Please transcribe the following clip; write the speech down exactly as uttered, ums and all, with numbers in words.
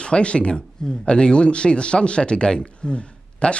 Facing him, mm. and you wouldn't see the sunset again. Mm. That's